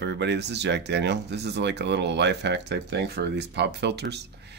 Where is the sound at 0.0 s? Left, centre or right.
Right.